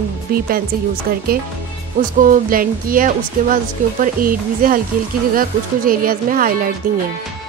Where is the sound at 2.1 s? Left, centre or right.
Centre.